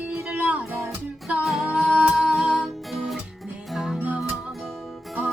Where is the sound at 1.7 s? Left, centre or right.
Centre.